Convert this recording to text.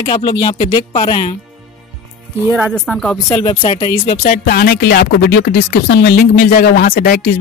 कि आप लोग यहाँ पे देख पा रहे हैं कि ये राजस्थान का ऑफिशियल वेबसाइट है। इस वेबसाइट पे आने के लिए आपको वीडियो के डिस्क्रिप्शन में लिंक मिल जाएगा, वहाँ से डायरेक्ट इस